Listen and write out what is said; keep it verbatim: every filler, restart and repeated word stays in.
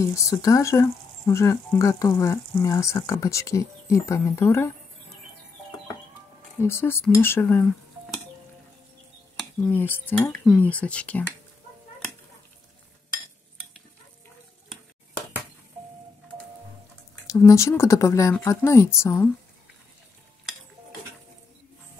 И сюда же уже готовое мясо, кабачки и помидоры. И все смешиваем вместе в мисочке. В начинку добавляем одно яйцо.